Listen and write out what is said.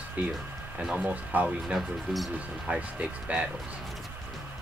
Steel, and almost how he never loses in high-stakes battles.